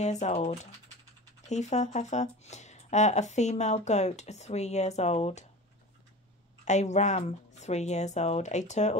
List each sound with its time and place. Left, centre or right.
0.0 s speech: left
6.6 s speech: left